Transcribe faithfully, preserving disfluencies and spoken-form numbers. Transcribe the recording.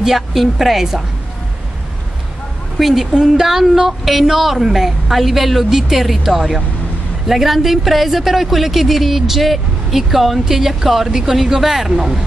Impresa. Quindi un danno enorme a livello di territorio. La grande impresa però è quella che dirige i conti e gli accordi con il governo.